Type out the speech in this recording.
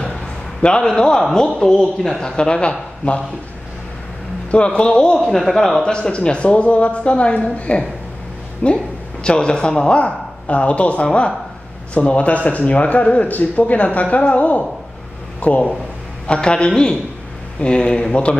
であるのはもっと大きな宝が待っている。ところがこの大きな宝は私たちには想像がつかないので、ね、長者様は、お父さんはその私たちに分かるちっぽけな宝をこう明かりに、求め